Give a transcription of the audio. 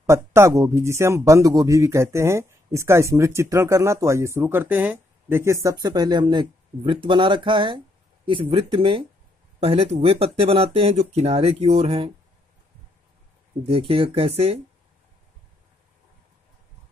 पत्ता गोभी, जिसे हम बंद गोभी भी कहते हैं, इसका स्मृति चित्रण करना। तो आइए शुरू करते हैं। देखिए, सबसे पहले हमने एक वृत्त बना रखा है। इस वृत्त में पहले तो वे पत्ते बनाते हैं जो किनारे की ओर हैं। देखिएगा कैसे।